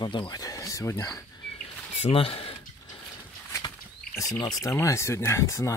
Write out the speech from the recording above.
Продавать. Сегодня цена 17 мая, сегодня цена.